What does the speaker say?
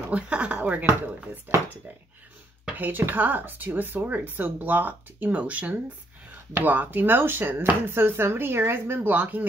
We're going to go with this deck today. Page of Cups, Two of Swords. So blocked emotions, blocked emotions. And so somebody here has been blocking